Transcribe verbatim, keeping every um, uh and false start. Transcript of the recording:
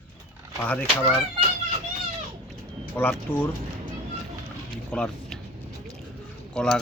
পাহাড়ি খাবার, কলার তুর, কলার কলা।